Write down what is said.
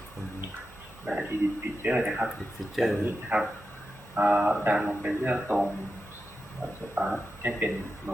และ edit feature นะครับ Edit feature แบบนี้นะครับอาจารย์ลองไปเลือกตรง start ให้เป็น